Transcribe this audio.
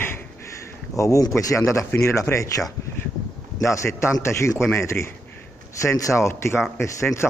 Ovunque sia andata a finire la freccia, da 75 metri, senza ottica e senza.